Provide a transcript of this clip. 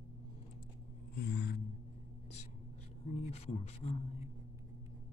1, 2, 3, 4, 5.